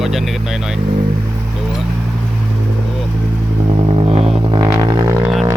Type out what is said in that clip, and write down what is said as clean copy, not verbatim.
ก็จะหนืดหน่อยๆ ดูฮะ โอ้ โอ้ ลาด